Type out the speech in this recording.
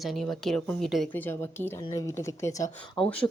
জানিও, বা কীরকম ভিডিও দেখতে চাও বা কী রান্নার ভিডিও দেখতে চাও অবশ্যই।